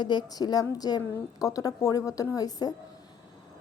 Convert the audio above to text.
দেখছিলাম যে কতটা পরিবর্তন হয়েছে।